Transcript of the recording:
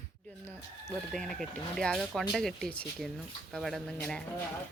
മുടി ഒന്ന് വെറുതെ ഇങ്ങനെ കെട്ടി, മുടി ആകെ കൊണ്ട കെട്ടി വെച്ചിരിക്കുന്നു. അപ്പോൾ അവിടെ നിന്ന് ഇങ്ങനെ.